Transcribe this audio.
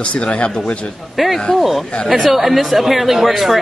You'll see that I have the widget. Very cool. And this apparently works for